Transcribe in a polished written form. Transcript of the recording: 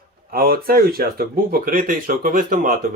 А оцей участок був покритий шовковисто-матовим.